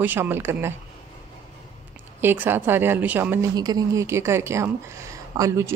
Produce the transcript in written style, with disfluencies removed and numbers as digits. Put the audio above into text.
वो शामिल करना है। एक साथ सारे आलू शामिल नहीं करेंगे, एक एक करके हम आलू।